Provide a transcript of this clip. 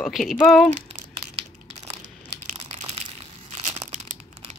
Kitty bow.